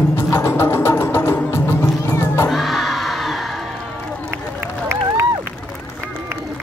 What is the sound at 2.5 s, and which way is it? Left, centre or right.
Crowd, centre.